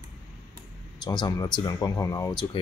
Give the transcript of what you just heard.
装上我们的智能光控，然后就可以。